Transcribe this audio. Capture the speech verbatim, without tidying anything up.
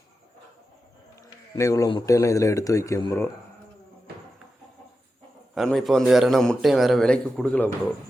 இன்றைக்கி உள்ள முட்டையெல்லாம் இதில் எடுத்து வைக்கேன் ப்ரோ. ஆனால் இப்போ வந்து வேறு என்ன முட்டையும் வேறு விலைக்கு கொடுக்கல ப்ரோ.